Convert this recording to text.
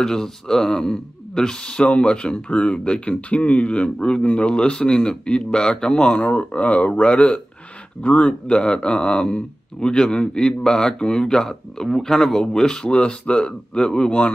Just there's so much improved. They continue to improve them. They're listening to feedback. I'm on a Reddit group that we give them feedback, and we've got kind of a wish list that we want.